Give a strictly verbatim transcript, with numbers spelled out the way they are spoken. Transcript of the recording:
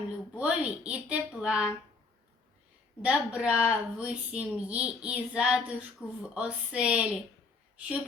Любові і тепла, добра в сім'ї і затишку в оселі, щоб